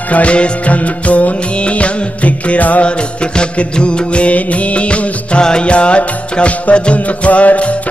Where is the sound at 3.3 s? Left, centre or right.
Left.